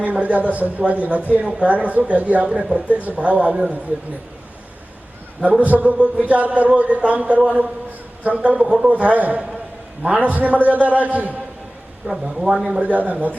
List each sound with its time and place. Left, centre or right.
0.0 s speech: right
5.4 s speech: right
8.6 s speech: centre
8.9 s a man's voice: right
12.0 s speech: centre
12.8 s a man's voice: right